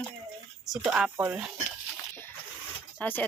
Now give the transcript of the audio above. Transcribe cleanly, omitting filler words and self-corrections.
Sito apple. Tapos.